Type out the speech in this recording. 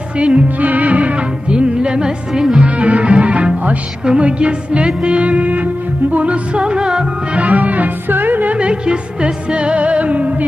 Ki, dinlemezsin ki. Aşkımı gizledim, bunu sana söylemek istesem.